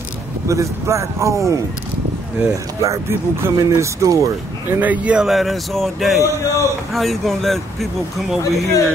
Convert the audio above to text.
But it's black owned. Yeah. Black people come in this store and they yell at us all day. How you gonna let people come over here?